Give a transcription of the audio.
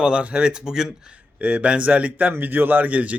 Merhabalar. Evet, bugün benzerlikten videolar gelecek.